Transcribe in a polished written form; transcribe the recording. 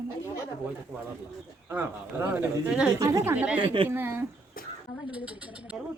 അത് കണ്ടപ്പോ ചിരിക്കുന്നെ.